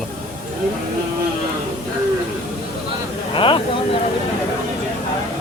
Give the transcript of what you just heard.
হ্যাঁ।